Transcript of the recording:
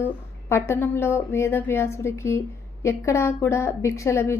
పట్టణంలో వేదవ్యాసుడికి ఎక్కడా కూడా భిక్ష.